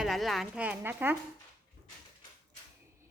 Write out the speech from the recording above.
หลานๆแทนนะคะ